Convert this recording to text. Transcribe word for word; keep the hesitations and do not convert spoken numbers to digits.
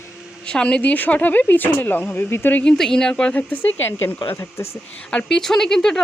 সামনে দিয়ে শর্ট হবে, পিছনে লং হবে। ভিতরে কিন্তু ইনার করা থাকতেছে, can can করা থাকতেছে। আর পিছনে কিন্তু এটা।